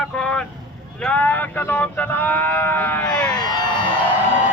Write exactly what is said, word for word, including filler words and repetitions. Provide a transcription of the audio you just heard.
คร อยากถล่มทลาย